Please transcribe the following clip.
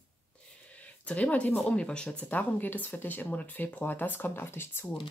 Dreh mal die mal um, lieber Schütze. Darum geht es für dich im Monat Februar. Das kommt auf dich zu.